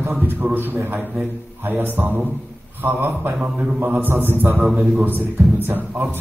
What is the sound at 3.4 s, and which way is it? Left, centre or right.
Speech, centre.